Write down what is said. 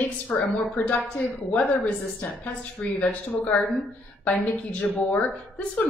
Makes for a more productive, weather-resistant, pest-free vegetable garden by Nikki Jabour. This one